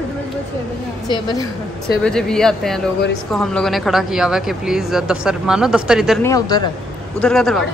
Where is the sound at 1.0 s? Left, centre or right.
Centre.